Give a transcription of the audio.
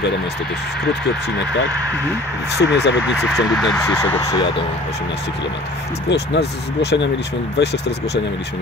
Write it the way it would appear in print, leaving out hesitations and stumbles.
Wiadomo, jest to dość krótki odcinek, tak? W sumie zawodnicy w ciągu dnia dzisiejszego przejadą 18 km. Na zgłoszenia mieliśmy, 24 zgłoszenia mieliśmy.